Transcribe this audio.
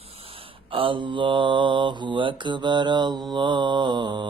Allahu Akbar, Allah.